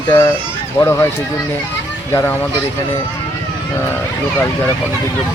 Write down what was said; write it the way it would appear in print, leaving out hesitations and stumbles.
এটা বড় হয় সেই জন্যে যারা আমাদের এখানে লোকাল যারা কমিটির লোক।